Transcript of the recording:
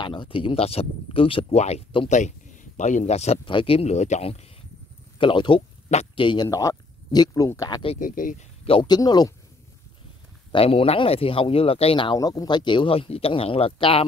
Nữa thì chúng ta xịt cứ xịt hoài tốn tiền, bởi vì ra xịt phải kiếm lựa chọn cái loại thuốc đặc trị nhện đỏ, giết luôn cả cái ổ trứng đó luôn. Tại mùa nắng này thì hầu như là cây nào nó cũng phải chịu thôi, chẳng hạn là cam.